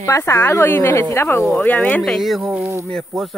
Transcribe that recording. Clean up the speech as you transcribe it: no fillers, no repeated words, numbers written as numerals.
Pasa algo y necesita, pues, obviamente. O mi hijo o mi esposa.